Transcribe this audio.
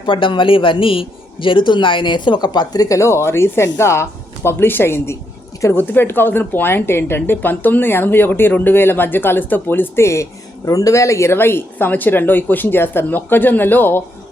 ఏర్పడడం వల్ల ఇవన్నీ జరుగుతున్నాయనేసి ఒక పత్రికలో రీసెంట్గా పబ్లిష్ అయ్యింది. ఇక్కడ గుర్తుపెట్టుకోవాల్సిన పాయింట్ ఏంటంటే 1981 2000 మధ్యకాలంతో పోలిస్తే 2020 సంవత్సరంలో ఈ క్వశ్చన్ చేస్తారు. మొక్కజొన్నలో